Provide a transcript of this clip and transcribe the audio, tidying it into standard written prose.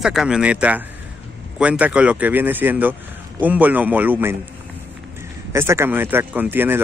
Esta camioneta cuenta con lo que viene siendo un monovolumen. Esta camioneta contiene lo